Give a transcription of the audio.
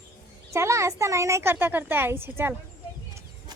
ચાલો, આસ્તા નાઈ નાઈ કરતા કરતા આવી છે. ચાલો.